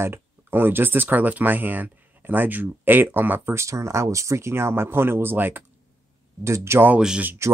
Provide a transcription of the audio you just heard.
Only just this card left in my hand, and I drew 8 on my first turn. I was freaking out. My opponent was like, the jaw was just